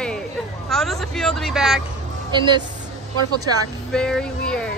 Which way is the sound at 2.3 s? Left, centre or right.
Centre.